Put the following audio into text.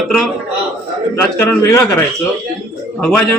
मात्र राजकारण वेगळं करायचं, भगवा.